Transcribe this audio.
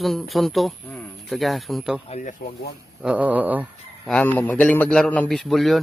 Sunto. Taga Sunto. Alias Wagwag. Oo. Ah, magaling maglaro ng baseball yun.